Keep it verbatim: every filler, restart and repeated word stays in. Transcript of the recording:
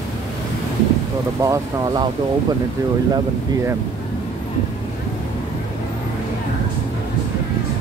So the bar's not allowed to open until eleven P M.